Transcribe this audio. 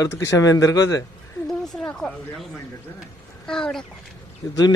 और तो किसा महेंद्र को से? दूसरा को। आवड़ा को। तू।